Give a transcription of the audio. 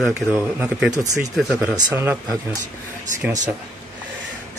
だけど、なんかベトついてたからサランラップ履きました。